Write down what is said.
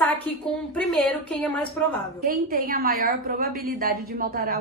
Aqui com o primeiro, quem é mais provável. Quem tem a maior probabilidade de matar